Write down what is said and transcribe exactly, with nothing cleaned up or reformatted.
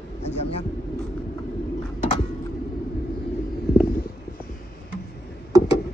Anh chị em nhé.